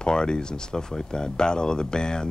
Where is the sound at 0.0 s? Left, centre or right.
Left.